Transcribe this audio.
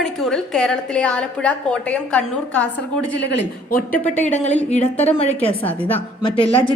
മണിക്കൂറിൽ കേരളത്തിലെ ആലപ്പുഴ, കോട്ടയം, കണ്ണൂർ, കാസർഗോഡ് ജില്ലകളിൽ ഒറ്റപ്പെട്ട ഇടങ്ങളിൽ ഇടത്തരം മഴയ്ക്ക് സാധ്യത. മറ്റെല്ലാ